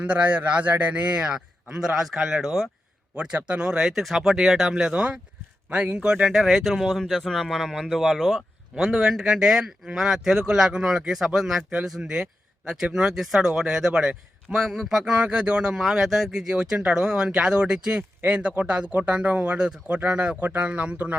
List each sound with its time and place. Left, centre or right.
0.0 s a man's voice: right; by 2.6 s centre
3.3 s a man's voice: centre
6.1 s speech: centre
8.8 s speech: centre
15.8 s a man's voice: centre; by 21.2 s right